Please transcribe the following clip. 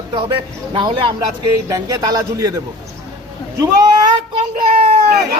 করতে হবে, না হলে আমরা আজকে এই ব্যাংকে তালা ঝুলিয়ে দেব। যুব কংগ্রেস!